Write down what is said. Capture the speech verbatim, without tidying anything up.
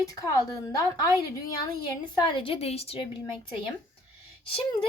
Kaldığından Ay ile dünyanın yerini sadece değiştirebilmekteyim. Şimdi